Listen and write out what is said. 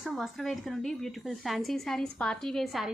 వస్త్రవేదిక నుండి beautiful fancy sarees, party wear sarees.